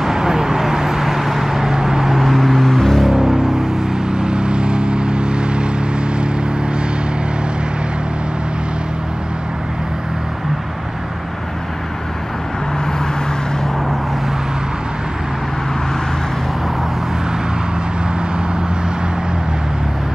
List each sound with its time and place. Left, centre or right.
0.0 s vehicle: centre
2.1 s vehicle: centre
3.1 s music: centre
4.1 s vehicle: right